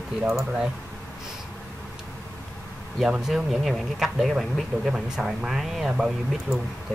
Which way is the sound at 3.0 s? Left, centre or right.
Centre.